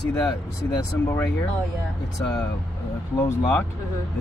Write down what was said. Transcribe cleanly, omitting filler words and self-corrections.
See that symbol right here? Oh yeah. It's a closed lock.